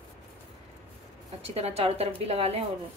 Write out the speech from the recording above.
अच्छी तरह चारों तरफ भी लगा लें और।